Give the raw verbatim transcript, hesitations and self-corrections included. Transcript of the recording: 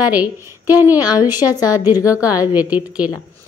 त्याने आयुष्याचा दीर्घकाळ व्यतीत केला.